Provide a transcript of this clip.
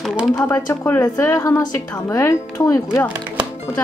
이건 파발 초콜릿을 하나씩 담을 통이고요.